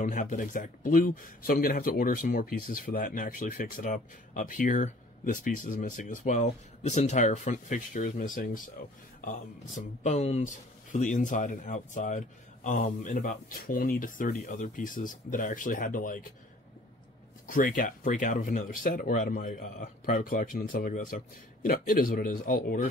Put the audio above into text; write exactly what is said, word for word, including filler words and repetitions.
Don't have that exact blue, so I'm gonna have to order some more pieces for that and actually fix it up. Up here, this piece is missing as well. This entire front fixture is missing, so um, some bones for the inside and outside, um, and about twenty to thirty other pieces that I actually had to like break out, break out of another set or out of my uh, private collection and stuff like that. So, you know, it is what it is. I'll order.